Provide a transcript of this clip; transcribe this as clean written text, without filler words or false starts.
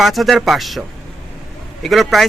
5500। এগুলোর প্রাইস।